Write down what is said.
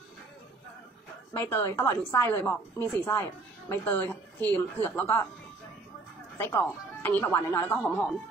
ใบเตยอร่อยทุกไส้เลยบอกมีสี่ไส้ใบเตยครีมเผือกแล้วก็ ไส้กรอกอันนี้แบบหวานน้อยๆแล้วก็หอมๆ